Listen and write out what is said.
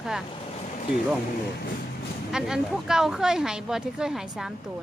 ค่ะ ชื่อร่องมึงโลด อันผู้เก่าเคยให้บ่ที่เคยให้สามตัว